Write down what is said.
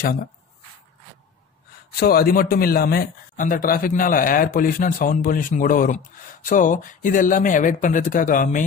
So அது மட்டும் இல்லாமல் அந்த டிராஃபிக்னால air pollution and sound pollution கூட வரும். ஸோ இது எல்லாமே அவாய்ட் பண்ணுறதுக்காக மெயின்